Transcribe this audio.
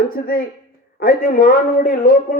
మంచిది. అయితే మానవుడి లోకం.